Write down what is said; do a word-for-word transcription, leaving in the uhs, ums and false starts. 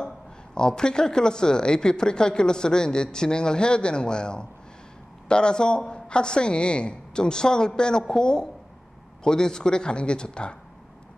어, Precalculus, AP Precalculus를 이제 진행을 해야 되는 거예요. 따라서 학생이 좀 수학을 빼놓고 boarding school에 가는 게 좋다.